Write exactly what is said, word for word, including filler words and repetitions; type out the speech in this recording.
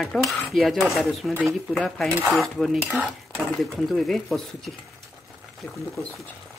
Tomato, ପିଆଜ, ଅଦା, ରସୁଣ ଦେଇକି ପୁରା ଫାଇନ୍ ପେଷ୍ଟ ବନେଇକି ତାକୁ ଦେଖନ୍ତୁ ଏବେ କଷୁଛି। ଦେଖନ୍ତୁ କଷୁଛି।